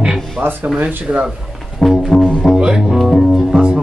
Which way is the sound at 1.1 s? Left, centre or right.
Right.